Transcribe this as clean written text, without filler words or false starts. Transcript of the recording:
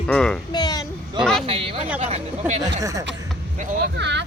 แมน ตัวไข่มันบ่แม่น ไม่โอ้ หา